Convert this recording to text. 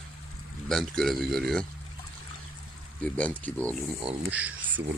Bent görevi görüyor. Bir bent gibi olmuş. Su burada.